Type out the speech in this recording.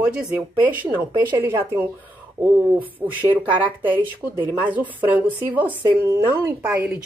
Vou dizer, o peixe não, o peixe ele já tem o cheiro característico dele, mas o frango, se você não limpar ele